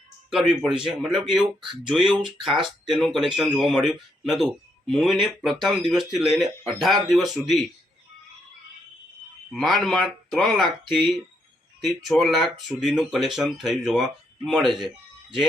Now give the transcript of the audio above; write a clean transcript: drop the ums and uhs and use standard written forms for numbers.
કરવી પડી છે. મતલબ કે એવું જોઈએ એવું ખાસ તેનું કલેક્શન જોવા મળ્યું નહોતું. મૂવીને પ્રથમ દિવસથી લઈને 18 દિવસ સુધી માંડ માંડ 3 લાખથી 6 લાખ સુધીનું કલેક્શન થયું જોવા મળે છે, જે.